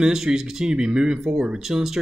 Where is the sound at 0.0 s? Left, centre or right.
Centre.